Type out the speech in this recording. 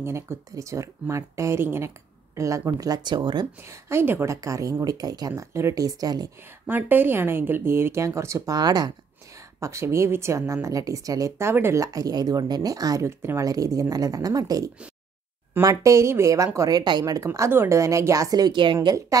ഇങ്ങനെ കുത്തരിച്ചോറ്, മട്ടയരി ഇങ്ങനെ ഉള്ള കൊണ്ടുള്ള ചോറ്, അതിന്റെ കൂടെ കറിയും കൂടി കഴിക്കാൻ നല്ലൊരു ടേസ്റ്റല്ലേ. മട്ടരിയാണെങ്കിൽ വേവിക്കാൻ കുറച്ച് പാടാണ്, പക്ഷെ വേവിച്ച് വന്നാൽ നല്ല ടേസ്റ്റല്ലേ. തവിടുള്ള അരി ആയതുകൊണ്ട് തന്നെ ആരോഗ്യത്തിന് വളരെയധികം നല്ലതാണ് മട്ടരി. മട്ടേരി വേവാൻ കുറേ ടൈം എടുക്കും, അതുകൊണ്ട് തന്നെ ഗ്യാസിൽ വയ്ക്കുകയാണെങ്കിൽ.